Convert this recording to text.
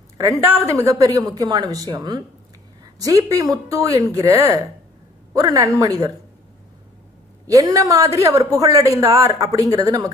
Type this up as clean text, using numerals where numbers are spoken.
ரெண்டாவது மிகப்பெரிய முக்கியமான விஷயம், ஜிபி முத்து என்கிற ஒரு நன்மனிதர் என்ன மாதிரி அவர் புகழடைந்தார் அப்படிங்கிறது நமக்கு.